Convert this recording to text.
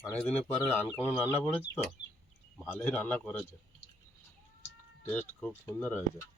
অনেকদিনের পরে আনকমন রান্না করেছে তো, ভালোই রান্না করেছে, টেস্ট খুব সুন্দর হয়েছে।